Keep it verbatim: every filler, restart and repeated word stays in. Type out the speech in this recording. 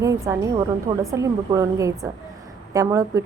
घ्यायचं आणि वरून थोडंसं लिंबू पिळून घ्यायचं, त्यामुळं पीठ.